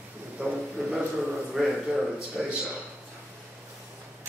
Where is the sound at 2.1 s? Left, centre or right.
Centre.